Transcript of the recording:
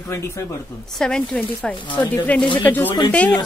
25 పడుతుంది. 725. So different ఇక్కడ చూసుకుంటే.